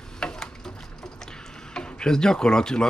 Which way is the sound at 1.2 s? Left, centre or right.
Left.